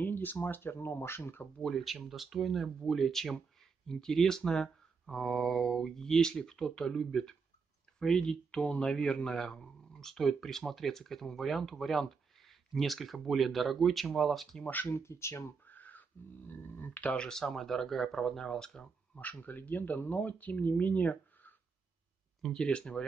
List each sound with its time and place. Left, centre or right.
0.0 s speech: left
1.6 s a man's voice: centre
14.6 s speech: left
14.9 s speech: left
15.6 s speech: left
17.1 s speech: centre
19.1 s speech: left
22.4 s speech: centre